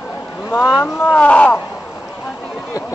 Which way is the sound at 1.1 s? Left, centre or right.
Centre.